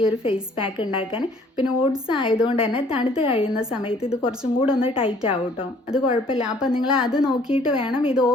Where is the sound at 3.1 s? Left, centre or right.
Centre.